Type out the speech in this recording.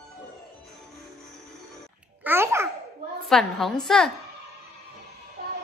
粉红色。